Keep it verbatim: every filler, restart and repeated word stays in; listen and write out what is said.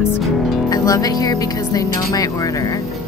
I love it here because they know my order.